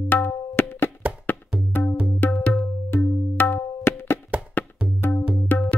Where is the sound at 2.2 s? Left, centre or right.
Left.